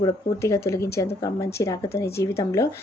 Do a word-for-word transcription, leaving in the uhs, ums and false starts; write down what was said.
కూడా పూర్తిగా తొలగించేందుకు ఆ మంచి రాకతో నీ జీవితంలో.